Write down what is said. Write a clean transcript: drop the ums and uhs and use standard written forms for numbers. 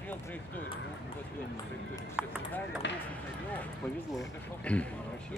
Повезло.